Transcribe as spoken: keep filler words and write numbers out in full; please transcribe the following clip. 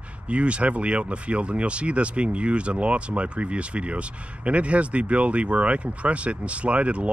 use heavily out in the field, and you'll see this being used in lots of my previous videos. And it has the ability where I can press it and slide it along.